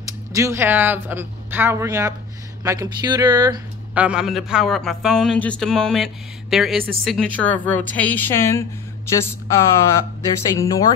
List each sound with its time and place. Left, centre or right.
0.0 s speech: centre
3.9 s a man's voice: centre